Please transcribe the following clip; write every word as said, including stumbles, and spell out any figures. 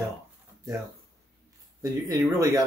Yeah. Yeah. And you, and you really got.